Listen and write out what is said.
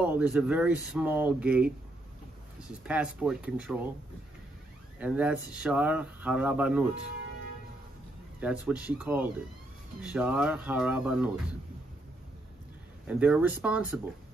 There's a very small gate. This is passport control. And that's Shar Harabanut. That's what she called it. Shar Harabanut. And they're responsible.